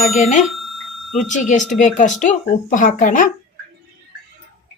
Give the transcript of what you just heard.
ಹಾಗೆಯೇ ರುಚಿಗೆ ಎಷ್ಟು ಬೇಕಷ್ಟು ಉಪ್ಪು ಹಾಕೋಣ.